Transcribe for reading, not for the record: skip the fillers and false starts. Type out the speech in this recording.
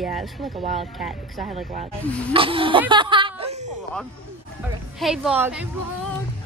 Yeah, it was from like a wild cat because I have like wild. Hey vlog. Hey vlog. Hey vlog.